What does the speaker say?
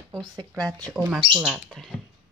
Ou Seclate ou Maculata.